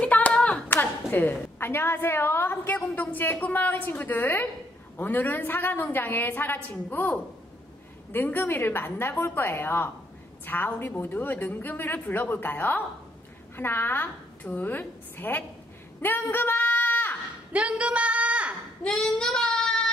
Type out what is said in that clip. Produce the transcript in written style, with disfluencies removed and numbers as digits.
커트. 안녕하세요. 함께 공동체 꿈마을 친구들. 오늘은 사과농장의 사과 친구 능금이를 만나볼 거예요. 자, 우리 모두 능금이를 불러볼까요? 하나, 둘, 셋. 능금아! 능금아! 능금아!